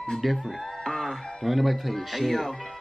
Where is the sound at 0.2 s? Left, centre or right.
Centre.